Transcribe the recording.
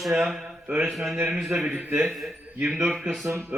Başlayan öğretmenlerimizle birlikte 24 Kasım.